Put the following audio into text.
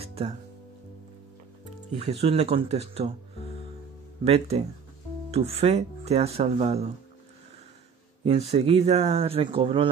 Vista. Y Jesús le contestó: Vete, tu fe te ha salvado. Y enseguida recobró